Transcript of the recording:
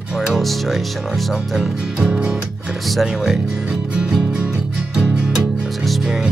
Or illustration or something that could accentuate those experiences.